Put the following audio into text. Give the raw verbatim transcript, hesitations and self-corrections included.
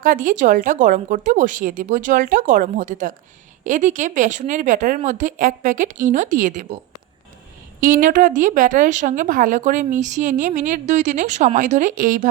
ঢাকা দিয়ে জলটা গরম করতে বসিয়ে দেবো। জলটা গরম হতে থাক। এদিকে বেসনের ব্যাটারের মধ্যে এক প্যাকেট ইনো দিয়ে দেব। ইনোটা দিয়ে ব্যাটারের সঙ্গে ভালো করে মিশিয়ে নিয়ে মিনিট দুই তিনেক সময় ধরে এইভাবে।